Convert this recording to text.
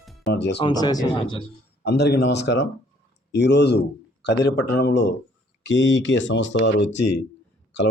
చేసుకుంటాం. అందరికీ నమస్కారం. ఈరోజు కదిరి పట్టణంలో కేఈకే సంస్థ వారు వచ్చి.